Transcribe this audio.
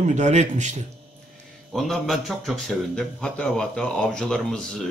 Müdahale etmişti. Ondan ben çok çok sevindim. Hatta ve hatta avcılarımız.